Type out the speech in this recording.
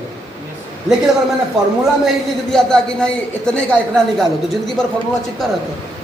लेकिन अगर मैंने फार्मूला में ही लिख दिया था कि नहीं इतने का इतना निकालो, तो जिंदगी भर फार्मूला चिपका रहता।